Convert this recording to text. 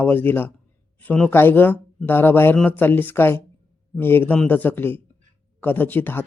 आवाज दिला, "सोनू, काय गं, दाराबाहेरनंच चाललीस काय?" मी एकदम दचकले. कदाचित हा.